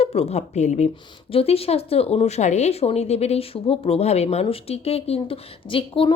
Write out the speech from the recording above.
প্রভাব ফেলবে। জ্যোতিষশাস্ত্র অনুসারে শনিদেবের এই শুভ প্রভাবে মানুষটিকে কিন্তু যে কোনো